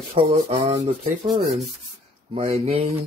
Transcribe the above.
Color on the paper, and my main